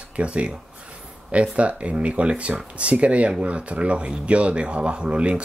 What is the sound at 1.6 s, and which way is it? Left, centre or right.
Speech, right.